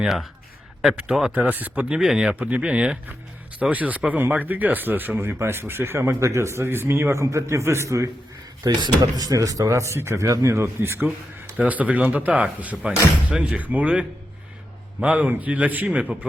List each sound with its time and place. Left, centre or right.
0.0 s speech: centre
1.4 s speech: right
8.6 s speech: right
11.5 s speech: centre